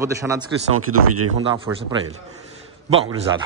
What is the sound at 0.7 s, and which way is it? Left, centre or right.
Speech, right.